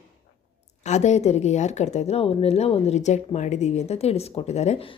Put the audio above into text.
ಆದಾಯ ತೆರಿಗೆ ಯಾರು ಕಟ್ತಾಯಿದ್ರೋ ಅವ್ರನ್ನೆಲ್ಲ ಒಂದು ರಿಜೆಕ್ಟ್ ಮಾಡಿದ್ದೀವಿ ಅಂತ ತಿಳಿಸ್ಕೊಟ್ಟಿದ್ದಾರೆ.